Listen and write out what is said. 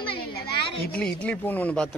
இட்லி பூன்னு ஒன்று பார்த்தேன்.